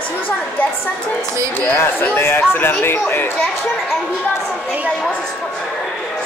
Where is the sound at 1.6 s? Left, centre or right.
Left.